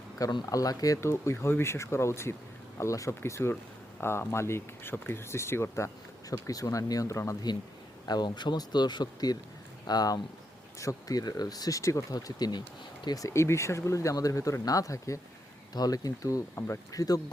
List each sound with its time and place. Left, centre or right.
0.2 s speech: left
1.0 s speech: left
6.3 s speech: left
8.0 s speech: left
13.1 s speech: left
16.6 s speech: left
16.9 s speech: left